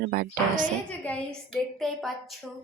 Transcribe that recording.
Birthday আছে। এই যে গাইস, দেখতেই পাচ্ছ।